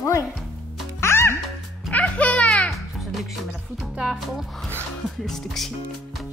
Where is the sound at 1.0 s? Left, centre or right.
Left.